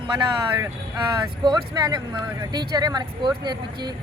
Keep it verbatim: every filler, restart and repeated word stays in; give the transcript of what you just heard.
మన sports man టీచరే మనకి sports నేర్పించి.